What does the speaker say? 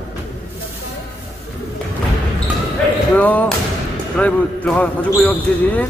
고요. 드라이브 들어가 봐주고요, 김태진.